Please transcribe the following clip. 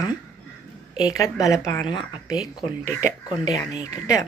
ඒකත් බලපානවා අපේ කොණ්ඩෙට, කොණ්ඩේ යන එකට.